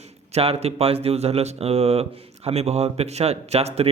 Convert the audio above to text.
4 ते 5 दिवस झालं हमीभावापेक्षा जास्त रेट.